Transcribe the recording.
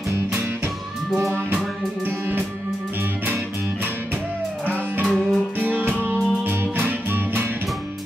You know I'm playing. I still am.